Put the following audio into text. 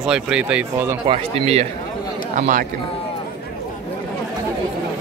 Zóio preto aí, forrozão quarto e meia. A máquina.